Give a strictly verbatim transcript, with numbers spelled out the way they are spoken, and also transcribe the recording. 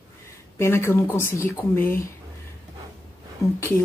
Pena que eu não consegui comer um quilo.